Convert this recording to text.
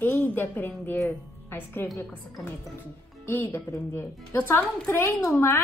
Hei de aprender a escrever com essa caneta aqui. Hei de aprender. Eu só não treino mais.